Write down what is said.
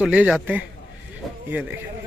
तो ले जाते हैं। ये देखें।